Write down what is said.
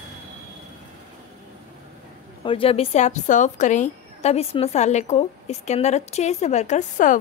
और जब इसे आप सर्व करें तब इस मसाले को इसके अंदर अच्छे से भरकर सर्व।